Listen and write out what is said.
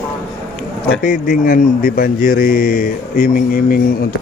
Tapi dengan dibanjiri iming-iming untuk